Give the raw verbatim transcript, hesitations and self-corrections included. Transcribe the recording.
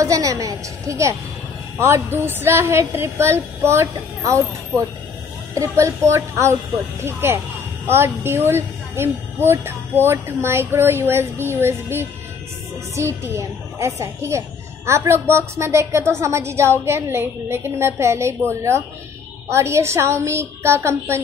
Thousand M H, ठीक है। और दूसरा है triple port output, triple port output, ठीक है। और dual input port micro U S B U S B C T M, ऐसा है, ठीक है। आप लोग बॉक्स में देख के तो समझ ही जाओगे, ले, लेकिन मैं पहले ही बोल रहा हूँ। और ये Xiaomi का कंपनी।